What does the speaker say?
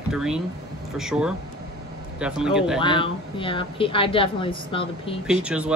Nectarine, for sure. Definitely get that hint. Yeah, I definitely smell the peach. Peach as well.